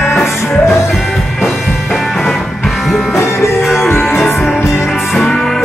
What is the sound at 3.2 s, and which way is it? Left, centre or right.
Music, left.